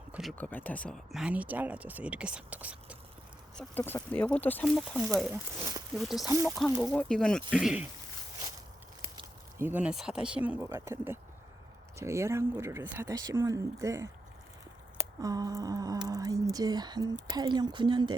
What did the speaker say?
그럴 것 같아서 많이 잘라줘서 이렇게 싹둑싹둑 싹둑싹둑. 요것도 삽목한 거예요. 이것도 삽목한 거고 이거는 사다 심은 것 같은데 제가 11그루를 사다 심었는데 이제 한 8년 9년.